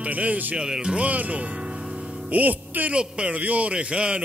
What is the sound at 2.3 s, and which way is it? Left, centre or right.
Music, right.